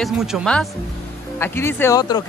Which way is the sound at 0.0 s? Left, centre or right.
Centre.